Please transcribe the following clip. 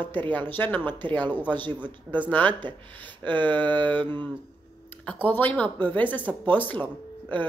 Materijal, žena materijal u vaš život, da znate. Ako ovo ima veze sa poslom,